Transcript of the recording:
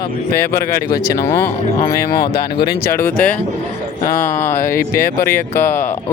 Paper కాడికి వచ్చినాము. మేము దాని గురించి అడిగితే ఈ పేపర్ యొక్క.